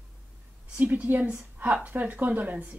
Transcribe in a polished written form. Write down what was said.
CPTM's heartfelt condolences.